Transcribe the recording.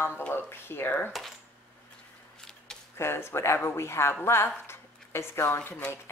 Envelope here, because whatever we have left is going to make